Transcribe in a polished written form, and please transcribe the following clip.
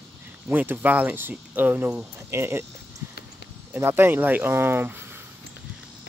Went to violence, you know, and I think like.